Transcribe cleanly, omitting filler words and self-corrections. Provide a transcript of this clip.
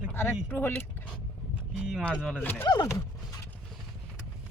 আর একটু হলে। কি মাছ বলে দিলে?